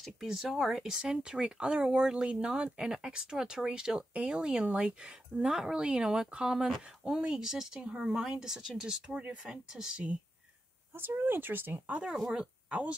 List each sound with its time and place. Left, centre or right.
0.2 s speech: centre
11.0 s speech: right
12.1 s speech: centre